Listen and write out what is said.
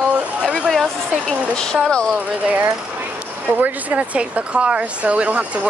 Everybody else is taking the shuttle over there, but we're just gonna take the car so we don't have to